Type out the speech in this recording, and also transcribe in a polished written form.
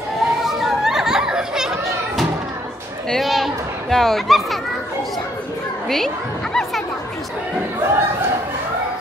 ევა, რაოდო? აბა სად აქვს? ვინ? აბა სად აქვს?